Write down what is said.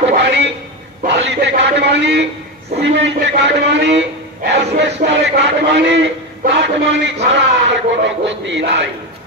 মানি, বালিতে cut money, সিমেন্টে cut money, অ্যাসবেস্টারে cut money, cut money ছাড়া আর কোনো গতি নাই।